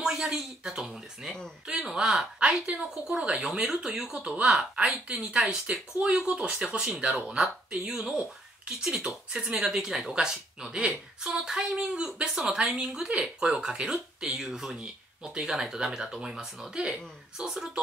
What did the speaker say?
思いやりだと思うんですね。というのは、相手の心が読めるということは、相手に対してこういうことをしてほしいんだろうなっていうのをきっちりと説明ができないとおかしいので、そのタイミング、ベストのタイミングで声をかけるっていう風に持っていかないとダメだと思いますので、そうすると。